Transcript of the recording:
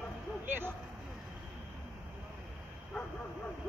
Леш.